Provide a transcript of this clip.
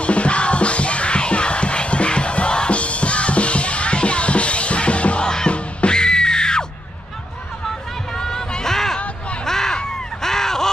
5 5 5 6.